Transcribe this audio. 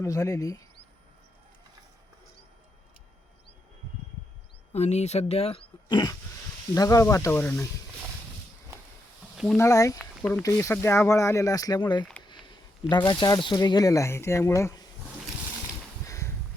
झालेली आणि सध्या ढगाळ वातावरण आहे. उन्हाळा आहे, परंतु हे सध्या आभाळ आलेला असल्यामुळे ढगाच्या आड सूर्य गेलेला आहे, त्यामुळं.